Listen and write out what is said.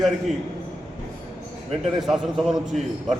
గారికి వెంటనే శాసనసభ నుంచి.